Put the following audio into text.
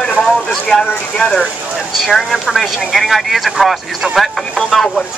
Of all of this gathering together and sharing information and getting ideas across is to let people know what it's